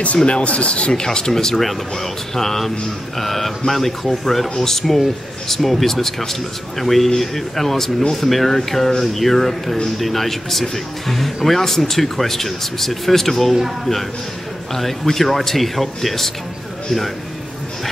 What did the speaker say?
Some analysis of some customers around the world, mainly corporate or small business customers, and we analysed them in North America and Europe and in Asia Pacific. And we asked them two questions. We said, first of all, with your IT help desk,